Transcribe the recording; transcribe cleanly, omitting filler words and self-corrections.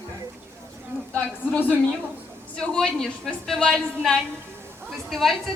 Ну так, зрозуміло. Сьогодні ж фестиваль знань. Фестиваль це